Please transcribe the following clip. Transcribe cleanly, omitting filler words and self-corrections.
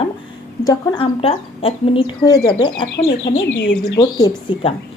যখন আমটা 1 মিনিট হয়ে যাবে, এখন এখানে দিয়ে দিব ক্যাপসিকাম।